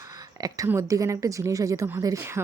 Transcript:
একটা মধ্যিখানে একটা জিনিস আছে তোমাদেরকে।